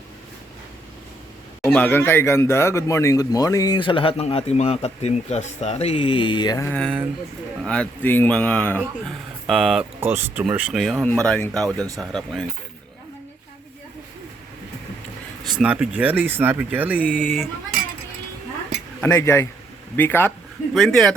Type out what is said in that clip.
Umagang kay ganda. Good morning, good morning sa lahat ng ating mga ka-Team Kastari. Yan. Ang ating mga customers ngayon. Maraming tao dyan sa harap ngayon. Snappy Jelly, Snappy Jelly. Ano, Jai? Bikat? 20.